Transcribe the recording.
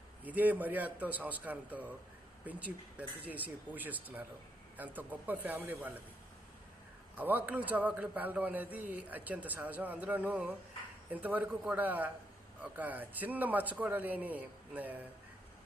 ఇదే మర్యాదతో సంస్కారంతో పెంచి పెద్ద చేసి పోషిస్తున్నారు. అంత గొప్ప ఫ్యామిలీ వాళ్ళది. అవాకులు చవాకులు పేలడం అనేది అత్యంత సహజం. అందులోనూ ఇంతవరకు కూడా ఒక చిన్న మచ్చ కూడా లేని.